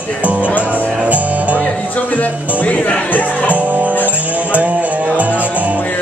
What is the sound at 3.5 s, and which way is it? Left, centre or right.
Music, right.